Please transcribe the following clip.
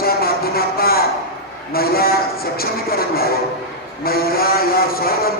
माध्यमातून महिला सक्षमीकरण व्हावं, महिला या स्वावलंबी.